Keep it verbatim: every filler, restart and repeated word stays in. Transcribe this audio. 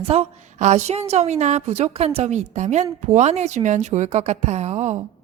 아쉬운 점이나 부족한 점이 있다면 보완해주면 좋을 것 같아요.